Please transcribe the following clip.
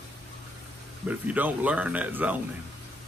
But if you don't learn that zoning,